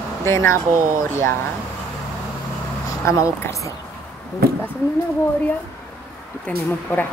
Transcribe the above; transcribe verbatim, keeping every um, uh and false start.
De Naboria. Vamos a buscársela. Ubicación de Naboria. Y tenemos por aquí.